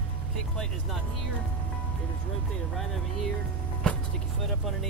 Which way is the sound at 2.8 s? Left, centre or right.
Centre.